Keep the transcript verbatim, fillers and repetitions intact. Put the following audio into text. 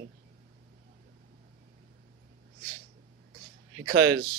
Because.